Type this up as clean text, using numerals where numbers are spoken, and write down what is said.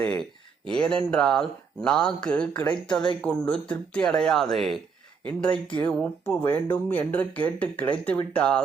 ஏனென்றால் நாக்கு கிடைத்ததைக் கொண்டு திருப்தி அடையாது. இன்றைக்கு உப்பு வேண்டும் என்று கேட்டு கிடைத்துவிட்டால்.